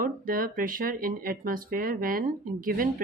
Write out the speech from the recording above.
The pressure in atmosphere when given.